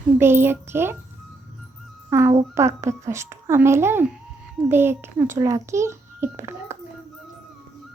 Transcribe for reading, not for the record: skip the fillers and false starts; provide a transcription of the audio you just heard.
ಬೇಯೋಕ್ಕೆ ಉಪ್ಪು ಹಾಕ್ಬೇಕು ಫಸ್ಟು. ಆಮೇಲೆ ಬೇಯೋಕ್ಕೆ ಮುಚ್ಚಳ ಹಾಕಿ ಇಟ್ಬಿಡಬೇಕು.